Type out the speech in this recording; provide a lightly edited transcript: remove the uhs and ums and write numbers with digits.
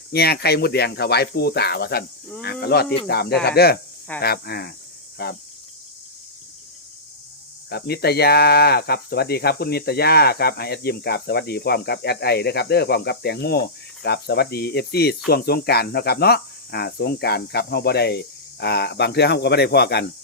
แง่ไข่มดแดงถวายปู่ตาว่าซั่นก็รอติดตามเด้อครับเด้อ ค่ะ ครับครับ ครับนิตยาครับสวัสดีครับคุณนิตยาครับแอดยิมกับสวัสดีพร้อมกับแอดไอเด้อครับเด้อพร้อมกับแตงโมกับสวัสดี FC ช่วงสงกรานต์เนาะครับเนาะสงกรานต์ครับเฮาบ่ได้บางเทื่อเฮาก็บ่ได้พ้อกัน